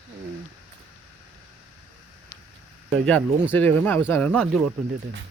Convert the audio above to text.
ย่านหลงเสียเด้มาว่าซั่นน่ะ นอนอยู่รถเพิ่นเด้อ